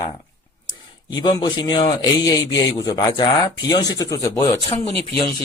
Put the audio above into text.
2번 보시면 AABA 구조 맞아. 비현실적 조세 뭐요? 창문이 비현실.